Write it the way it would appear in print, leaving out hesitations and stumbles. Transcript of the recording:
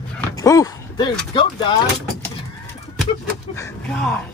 Ooh. Dude, go dive. God.